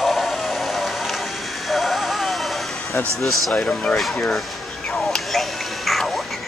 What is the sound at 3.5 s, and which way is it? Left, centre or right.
Speech, centre.